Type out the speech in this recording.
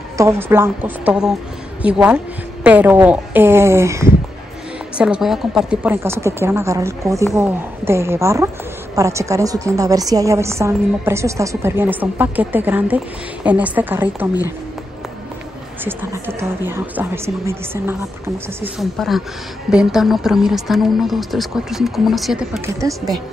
Todos blancos, todo igual, pero se los voy a compartir por en caso que quieran agarrar el código de barra para checar en su tienda a ver si hay, a ver si están al mismo precio. Está súper bien, está un paquete grande en este carrito, miren. Si están aquí todavía, a ver si no me dicen nada porque no sé si son para venta o no, pero mira, están 1, 2, 3, 4, 5, como unos 7 paquetes. Ve.